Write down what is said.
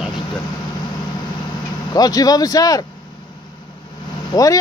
جدا. Chief Officer. Where.